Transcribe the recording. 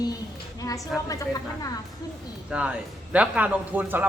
นะคะเชื่อว่ามันจะพัฒนาขึ้นอีก ใช่ แล้วการลงทุนสำหรับ